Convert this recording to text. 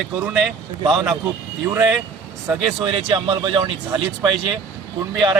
करू नये. भावना खूप तीव्र आहे. सगळे सोयरेची अंमलबजावणी झालीच पाहिजे. कुणबी.